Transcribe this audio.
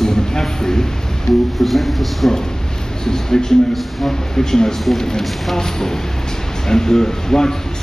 McCaffrey will present the scroll. This is HMAS Waterhen's passport and her right.